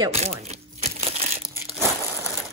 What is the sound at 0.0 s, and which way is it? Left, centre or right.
Chopping, right.